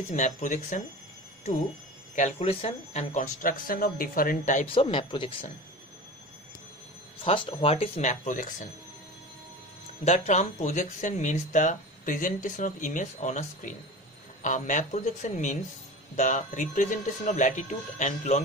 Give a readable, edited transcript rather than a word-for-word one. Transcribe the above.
Map projection. 2. Calculation and construction of different types of map projection. First, what is map projection? The term projection means the presentation of image on a screen. A map projection means the representation of latitude and longitude.